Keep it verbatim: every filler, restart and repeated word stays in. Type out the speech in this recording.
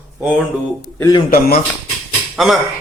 ಓಂಡು ಎಲ್ಲಿ ಉಂಟಮ್ಮ? ಅಮ್ಮ.